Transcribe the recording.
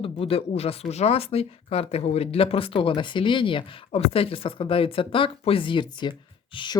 Буде ужас ужасный. Карти говорять, для простого населення обстоятельства складаються так по зірці, що.